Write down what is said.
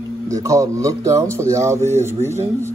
They're called lookdowns for the obvious reasons.